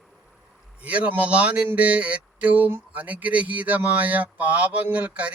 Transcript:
ഈ റമദാനിന്റെ ഏറ്റവും അനുഗ്രഹീതമായ പാപങ്ങൾ.